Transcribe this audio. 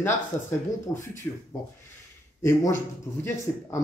Ça serait bon pour le futur. Bon. Et moi, je peux vous dire que c'est, à